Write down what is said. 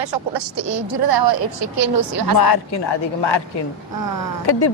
Meesha ku dhashtay iyo jirada hoo ay sheekeynayso iyo waxaas. Ma arkin adiga, ma arkin. Kadib.